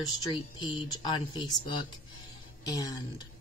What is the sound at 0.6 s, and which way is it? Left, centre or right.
Speech, centre.